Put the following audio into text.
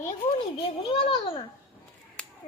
বেগুনি বেগুনি ভালো হলো না।